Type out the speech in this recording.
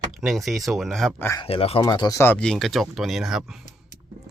140 นะครับอ่ะเดี๋ยวเราเข้ามาทดสอบยิงกระจกตัวนี้นะครับ